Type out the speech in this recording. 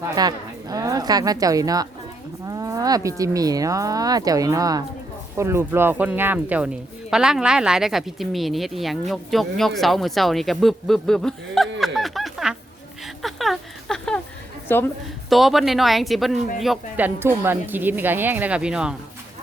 คักเออคักนะเจ้านี่เนาะอ๋อพี่จิมมี่นี่เนาะเจ้านี่เนาะคนรูปหล่อคนงามเจ้านี่พลังหลายหลายได้อค่ะพี่จิมมี่นี่เฮ็ดอีหยังยกยกยกเสามื้อเช้านี่ก็บึบบึบบึบ สมโตเพิ่นน้อยๆจังซี่เพิ่นยกดันทุ่มมันขี้ดินก็แห้งแล้วค่ะพี่น้อง